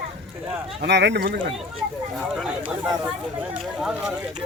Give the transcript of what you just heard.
అన్న రండి, ముందుకు రండి.